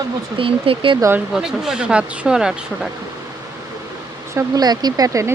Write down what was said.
3 থেকে 10 বছর, 700 আর 800 টাকা। সবগুলো একই প্যাটার্নে।